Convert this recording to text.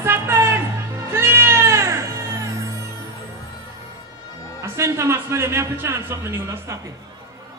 Burn clear. I St. Thomas, me have to chant something new, now stop it.